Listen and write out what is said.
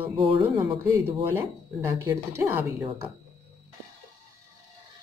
ബോളും നമുക്ക് ഇതുപോലെ ഉണ്ടാക്കിയെടുത്തിട്ട് ആവിയിൽ വെക്കാം.